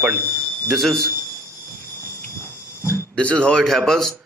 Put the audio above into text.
This is how it happens.